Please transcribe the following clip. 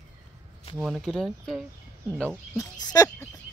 You want to get in? Okay. No.